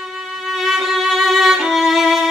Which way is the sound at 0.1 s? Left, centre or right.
Centre.